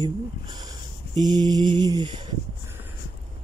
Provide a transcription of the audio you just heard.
E.